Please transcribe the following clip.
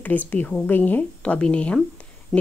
crispy हो गई हैं तो अब इन्हें हम